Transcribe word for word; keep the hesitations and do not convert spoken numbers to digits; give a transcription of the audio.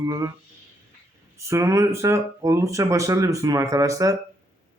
Sunumu ise oldukça başarılı bir sunum arkadaşlar.